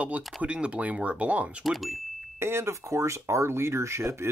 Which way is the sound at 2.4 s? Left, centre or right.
Right.